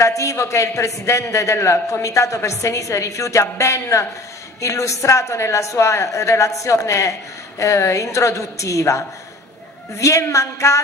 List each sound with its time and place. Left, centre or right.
0.0 s a woman's voice: left